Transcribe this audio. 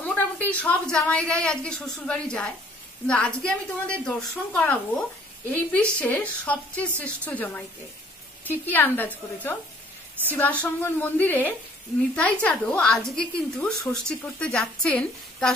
মোটামুটি সব জামাইরাই আজকে শ্বশুরবাড়ি যায়, কিন্তু আজকে আমি তোমাদের দর্শন করাবো এই বিশ্বের সবচেয়ে শ্রেষ্ঠ জামাইকে। ঠিকই আন্দাজ করেছ, শ্রীবাসাঙ্গন মন্দিরে নিতাই চাঁদও আজকে কিন্তু ষষ্ঠী করতে যাচ্ছেন তার।